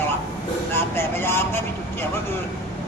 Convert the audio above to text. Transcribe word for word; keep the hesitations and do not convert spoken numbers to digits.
อะนะแต่พยายามถ้ามีจุดเกี่ยวก็คือ